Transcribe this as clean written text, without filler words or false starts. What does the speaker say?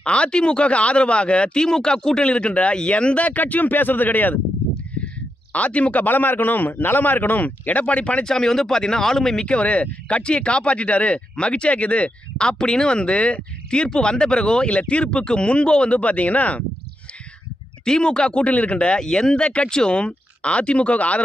அதிமுக ஆதரவாக திமுக கூட்டணியில் இருக்கின்ற எந்த கட்சியும் பேசுறது கிடையாது. அதிமுக பலமா இருக்கணும், நலமா இருக்கணும், எடப்பாடி பழனிசாமி வந்து பார்த்தீங்கன்னா ஆளுமை மிக்கவர், கட்சியை காப்பாற்றிட்டாரு, மகிழ்ச்சியா இருக்குது அப்படின்னு வந்து தீர்ப்பு வந்த பிறகோ இல்லை தீர்ப்புக்கு முன்போ வந்து பார்த்தீங்கன்னா திமுக கூட்டணியில் இருக்கின்ற எந்த கட்சியும் அதிமுக ஆதரவு.